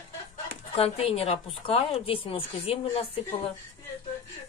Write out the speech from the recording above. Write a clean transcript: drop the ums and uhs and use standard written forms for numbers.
В контейнер опускаю. Здесь немножко землю насыпала.